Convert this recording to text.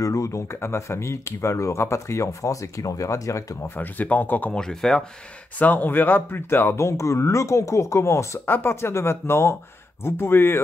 Le lot donc à ma famille qui va le rapatrier en France et qui l'enverra directement. Enfin, je sais pas encore comment je vais faire. Ça, on verra plus tard. Donc, le concours commence à partir de maintenant. Vous pouvez